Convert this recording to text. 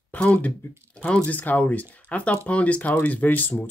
Pound these cowries. After pound these cowries very smooth,